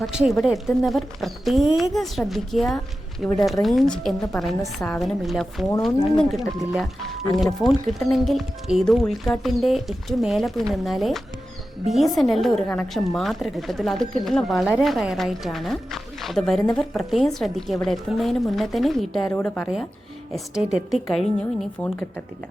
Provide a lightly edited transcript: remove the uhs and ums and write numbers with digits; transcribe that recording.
പക്ഷേ ഇവിടെ എത്തുന്നവർ പ്രത്യേകം ശ്രദ്ധിക്കുക, ഇവിടെ റേഞ്ച് എന്ന് പറയുന്ന സാധനമില്ല, ഫോണൊന്നും കിട്ടത്തില്ല. അങ്ങനെ ഫോൺ കിട്ടണമെങ്കിൽ ഏതോ ഉൾക്കാട്ടിന്റെ ഏറ്റവും മേലെ പോയി നിന്നാലേ BSNLന്റെ ഒരു കണക്ഷൻ മാത്രമേ കിട്ടത്തുള്ളൂ. അത് കിട്ടുന്ന വളരെ റയറായിട്ടാണ്. അത് വരുന്നവർ പ്രത്യേകം ശ്രദ്ധിക്കുക. ഇവിടെ എത്തുന്നതിന് മുന്നേ തന്നെ വീട്ടുകാരോട് പറയുക, എസ്റ്റേറ്റ് എത്തിക്കഴിഞ്ഞു, ഇനി ഫോൺ കിട്ടത്തില്ല.